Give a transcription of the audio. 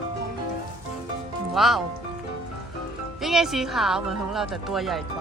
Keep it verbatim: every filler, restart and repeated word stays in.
ว้าว นี่ไงสีขาวเหมือนของเราแต่ตัวใหญ่กว่า